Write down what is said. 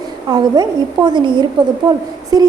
ஆகவே இப்போது நீ இருப்பது போல் சிறிய.